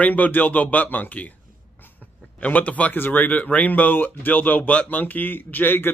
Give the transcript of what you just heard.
Rainbow dildo butt monkey. And what the fuck is a rainbow dildo butt monkey? Jay, good.